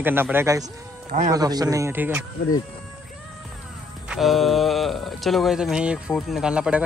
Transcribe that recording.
करना पड़ेगा गाइस, कोई ऑप्शन नहीं है, ठीक है। चलो गाइस, तो यहीं एक फूट निकालना पड़ेगा।